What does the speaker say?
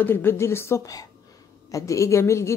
البيض دي للصبح قد إيه جميل جدا.